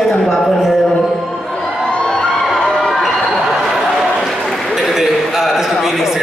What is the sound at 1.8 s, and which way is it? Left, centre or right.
Crowd, left.